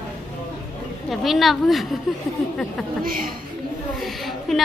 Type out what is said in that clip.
Pheeb noj, pheeb noj.